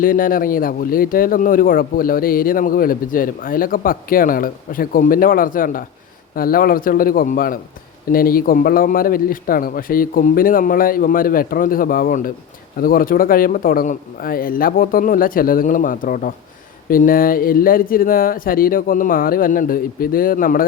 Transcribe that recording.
തിന്നാൻ ഇറങ്ങിയതാണ്. പുല്ല് തീറ്റയിലൊന്നും ഒരു കുഴപ്പമില്ല. ഒരു ഏരിയ നമുക്ക് വെളുപ്പിച്ച് തരും. അതിലൊക്കെ പക്കയാണ് ആൾ. പക്ഷേ കൊമ്പിന്റെ വളർച്ച കണ്ട, നല്ല വളർച്ചയുള്ളൊരു കൊമ്പാണ്. പിന്നെ എനിക്ക് കൊമ്പുള്ളവന്മാരെ വലിയ ഇഷ്ടമാണ്. പക്ഷേ ഈ കൊമ്പിന് നമ്മളെ ഇവന്മാർ വെട്ടണ ഒരു സ്വഭാവമുണ്ട്. അത് കുറച്ചുകൂടെ കഴിയുമ്പോൾ തുടങ്ങും. എല്ലാ പോത്തൊന്നുമില്ല, ചിലതുങ്ങൾ മാത്രം കേട്ടോ. പിന്നെ എല്ലാരിച്ചിരുന്ന ശരീരമൊക്കെ ഒന്ന് മാറി വന്നിട്ടുണ്ട്. ഇപ്പം ഇത് നമ്മുടെ.